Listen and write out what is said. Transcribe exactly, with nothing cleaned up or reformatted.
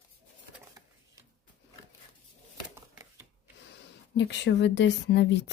Якщо ви десь на відстані,